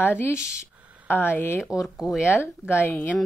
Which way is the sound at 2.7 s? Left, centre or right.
Left.